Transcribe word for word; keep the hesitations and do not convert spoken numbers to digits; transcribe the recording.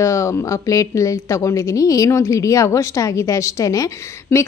ಪ್ಲೇಟ್ನಲ್ಲಿ ತಗೊಂಡಿದ್ದೀನಿ. ಏನೋ ಒಂದು ಹಿಡಿ ಆಗೋಷ್ಟಾಗಿದೆ ಅಷ್ಟೇ. ಮಿಕ್ಸ್.